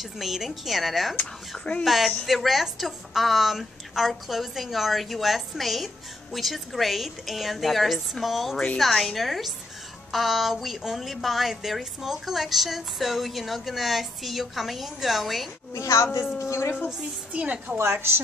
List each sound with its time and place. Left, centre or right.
0.0 s a woman's voice: centre
15.7 s a woman's voice: left
17.3 s a woman's voice: right
17.7 s a woman's voice: right